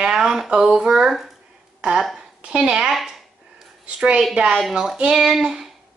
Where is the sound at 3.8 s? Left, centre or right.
Right.